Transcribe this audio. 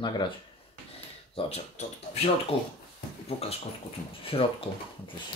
Nagrać. Zobaczę, co tu tam w środku. Pokaż kotku, co masz w środku. Oczywiście.